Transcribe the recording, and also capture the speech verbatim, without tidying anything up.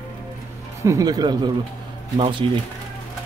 Look at that little mouse eating.